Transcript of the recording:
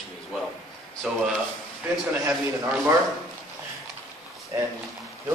As well. So Ben's going to have me in an armbar, and he'll